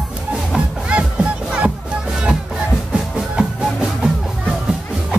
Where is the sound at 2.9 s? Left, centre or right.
Centre.